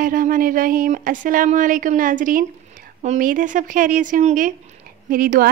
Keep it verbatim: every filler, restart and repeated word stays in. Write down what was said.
रहमानिर्रहीम। अस्सलामुअलैकुम नाज़रीन, उम्मीद है सब खैरियत से होंगे। मेरी दुआ।